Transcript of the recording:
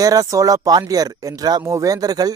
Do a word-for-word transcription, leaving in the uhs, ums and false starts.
சேர, சோழ, பாண்டியர் என்ற மூவேந்தர்கள்.